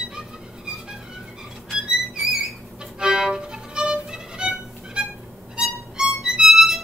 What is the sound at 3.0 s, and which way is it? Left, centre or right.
Violin, centre.